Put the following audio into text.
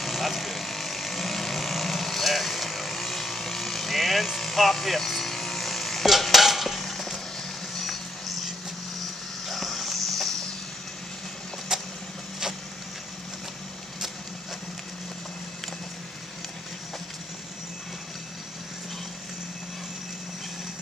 That's good. There you go. And pop hips. Good.